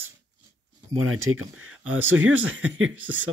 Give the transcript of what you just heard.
when I take them. So here's the